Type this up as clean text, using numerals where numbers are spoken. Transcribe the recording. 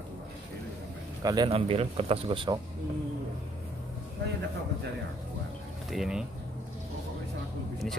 Kalian ambil kertas gosok seperti ini. Ini.